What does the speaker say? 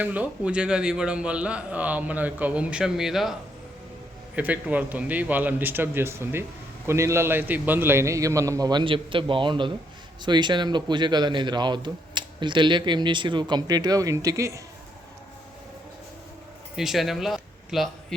లో పూజ గది ఇవ్వడం వల్ల మన యొక్క వంశం మీద ఎఫెక్ట్ పడుతుంది, వాళ్ళని డిస్టర్బ్ చేస్తుంది. కొన్ని ఇళ్ళల్లో అయితే ఇబ్బందులు అయినాయి. ఇక మనం అవన్నీ చెప్తే బాగుండదు. సో ఈశాన్యంలో పూజ గది అనేది రావద్దు. వీళ్ళు తెలియక ఏం చేసిర్రు, కంప్లీట్గా ఇంటికి ఈశాన్యంలో ఇట్లా.